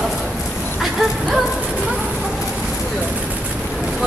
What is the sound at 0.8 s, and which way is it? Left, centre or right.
Speech, centre.